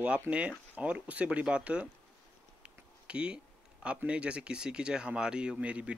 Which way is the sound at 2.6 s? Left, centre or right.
Right.